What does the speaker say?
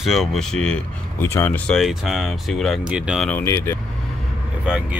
But shit, we trying to save time, see what I can get done on it. If I can get.